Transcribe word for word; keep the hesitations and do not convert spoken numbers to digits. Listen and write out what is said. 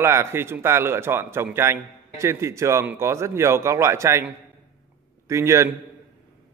Là khi chúng ta lựa chọn trồng chanh, trên thị trường có rất nhiều các loại chanh. Tuy nhiên,